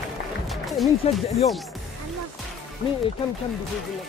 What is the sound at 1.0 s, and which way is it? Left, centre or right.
Speech, centre.